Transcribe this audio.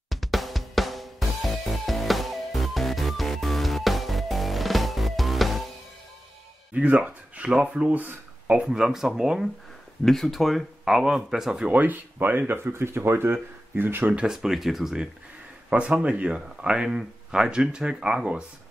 Wie gesagt, schlaflos auf dem Samstagmorgen. Nicht so toll, aber besser für euch, weil dafür kriegt ihr heute diesen schönen Testbericht hier zu sehen. Was haben wir hier? Ein Raijintek Argos.